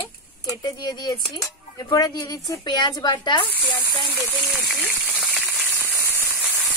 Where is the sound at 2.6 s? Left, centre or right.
Left.